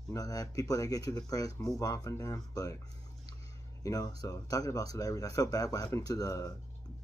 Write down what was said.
You know that people that get you depressed, move on from them. But, you know, so talking about celebrities, I feel bad what happened to the